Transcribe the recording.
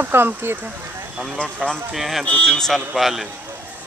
काम किए थे? हम लोग काम किए हैं 2-3 साल पहले।